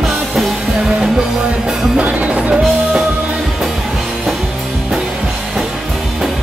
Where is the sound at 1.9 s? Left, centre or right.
Right.